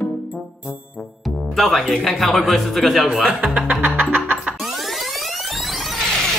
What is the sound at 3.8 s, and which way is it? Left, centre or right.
Music, right.